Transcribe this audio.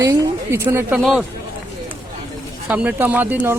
পিছনেরটা নর, সামনেরটা মাদি, নর।